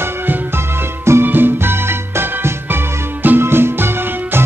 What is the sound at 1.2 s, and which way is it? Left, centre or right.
Music, right.